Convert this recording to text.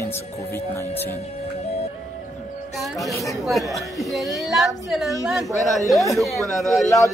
COVID-19. Je lave seulement. When I look when I